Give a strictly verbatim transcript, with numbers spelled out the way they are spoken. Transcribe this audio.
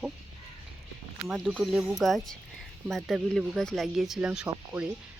আমার দুটো লেবু গাছ, বাতাবি লেবু গাছ লাগিয়েছিলাম শখ করে।